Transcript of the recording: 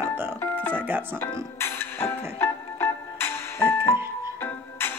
Though, because I got something. Okay. Okay.